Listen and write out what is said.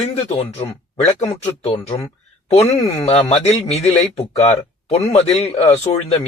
தோன்றும், விளக்கமுற்று தோன்றும். பொன் மதில் மிதிலை புக்கார், பொன்மதில் சூழ்ந்த.